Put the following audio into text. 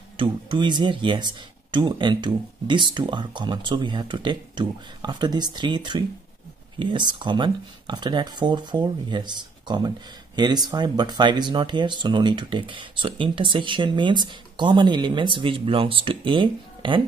2, 2 is here, yes, 2 and 2, these two are common, so we have to take 2. After this 3, 3, yes, common. After that 4, 4, yes, common. Here is 5, but 5 is not here, so no need to take. So intersection means common elements which belongs to A and